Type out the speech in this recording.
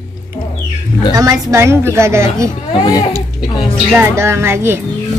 Udah. Sama sebelahnya juga ada lagi. Apanya? Sudah ada orang lagi.